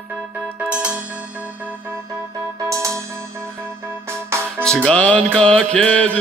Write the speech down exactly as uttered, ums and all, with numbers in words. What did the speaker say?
Cyganka kiedy